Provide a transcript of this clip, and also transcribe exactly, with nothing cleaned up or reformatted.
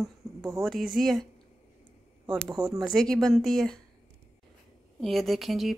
बहुत इजी है और बहुत मज़े की बनती है। ये देखें जी।